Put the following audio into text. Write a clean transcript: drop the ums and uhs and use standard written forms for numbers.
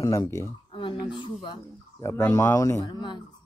নাম কি? আমার নাম শুভা। আপনার মা উনি? আমার মা।